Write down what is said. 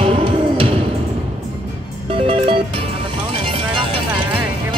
Another bonus right off the bat. All right, here we